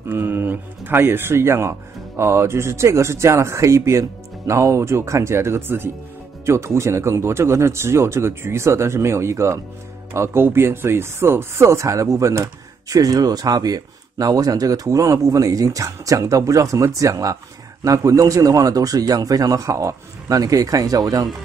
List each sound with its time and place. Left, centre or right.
0.1 s speech: right